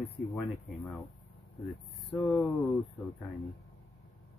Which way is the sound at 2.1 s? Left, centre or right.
Centre.